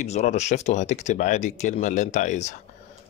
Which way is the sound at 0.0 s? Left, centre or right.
Left.